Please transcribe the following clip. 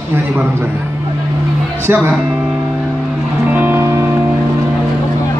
Nyanyi bareng saya. Siap ya?